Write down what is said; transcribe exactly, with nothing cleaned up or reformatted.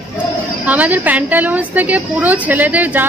আমাদের প্যান্টালুন্স থেকে পুরো ছেলেদের যা।